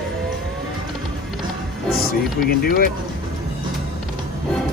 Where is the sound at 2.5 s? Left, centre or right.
Left.